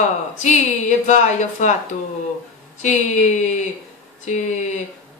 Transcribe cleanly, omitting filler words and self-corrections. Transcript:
Sì, e vai, l'ho fatto. Sì.